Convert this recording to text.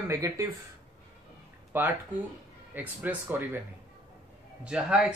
Negative ପାର୍ଟକୁ express କରିବେନି। ଯାହା।